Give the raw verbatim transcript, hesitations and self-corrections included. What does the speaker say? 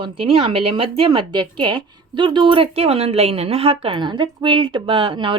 ಅಂತೀನಿ. ಆಮೇಲೆ ಮಧ್ಯ ಮಧ್ಯಕ್ಕೆ ದೂರ ದೂರಕ್ಕೆ ಒಂದೊಂದು ಲೈನನ್ನು ಹಾಕೋಣ. ಅಂದರೆ ಕ್ವಿಲ್ಟ್ ಬ ನಾವು.